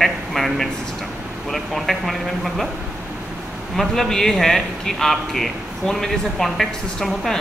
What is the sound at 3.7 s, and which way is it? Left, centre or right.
A man's voice, centre.